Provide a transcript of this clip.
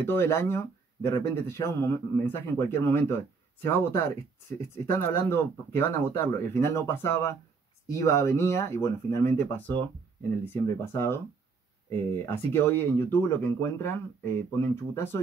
Todo el año, de repente te llega un mensaje en cualquier momento, se va a votar, están hablando que van a votarlo, y al final no pasaba, iba, venía, y bueno, finalmente pasó en el diciembre pasado. Así que hoy en YouTube lo que encuentran, ponen Chubutazo.